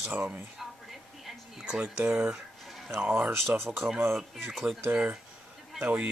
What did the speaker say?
Homie. You click there, and all her stuff will come up. If you click there, that way you